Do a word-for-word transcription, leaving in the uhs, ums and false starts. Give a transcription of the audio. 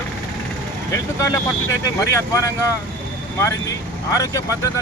Health కార్డుల పరిస్థితి అయితే మరీ అధ్వానంగా మారింది. ఆరోగ్య భద్రత.